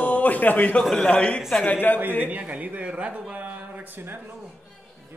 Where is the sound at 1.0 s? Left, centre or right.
Left.